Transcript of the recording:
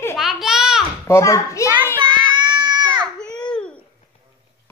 Papa.